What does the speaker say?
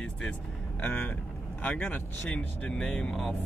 Is this? I'm gonna change the name of